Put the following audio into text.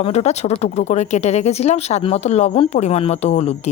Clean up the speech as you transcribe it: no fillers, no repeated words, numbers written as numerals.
টমেটোটা ছোটো টুকরো করে কেটে রেখেছিলাম, স্বাদ মতো লবণ, পরিমাণ মতো হলুদ দিয়ে।